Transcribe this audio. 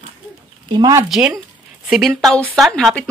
Imagine, 7,000 hapit.